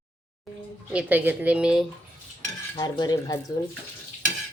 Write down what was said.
इथं घेतले मी हरभरे भाजून.